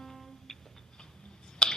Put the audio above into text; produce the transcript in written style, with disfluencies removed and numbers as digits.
(no speech)